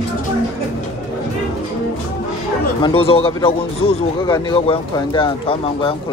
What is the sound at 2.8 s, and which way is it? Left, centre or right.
Speech, centre.